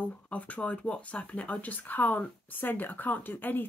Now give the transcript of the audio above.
I've tried WhatsApping it. I just can't send it. I can't do anything.